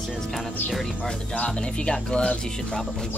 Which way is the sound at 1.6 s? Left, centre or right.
Left.